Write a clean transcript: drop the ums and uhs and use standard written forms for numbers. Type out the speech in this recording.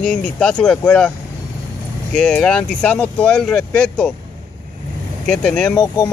Invita a su escuela que garantizamos todo el respeto que tenemos como.